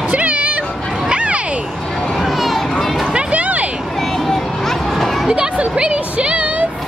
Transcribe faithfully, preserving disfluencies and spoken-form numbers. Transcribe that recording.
Trim! Hey! How you doing? You got some pretty shoes.